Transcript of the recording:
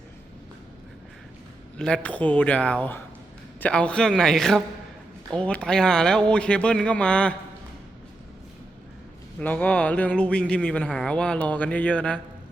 Lat pull down จะเอาเครื่องไหนครับ โอ้ตายห่าแล้ว โอ้เคเบิลก็มา แล้วก็เรื่องลู่วิ่งที่มีปัญหาว่ารอกันเยอะๆนะ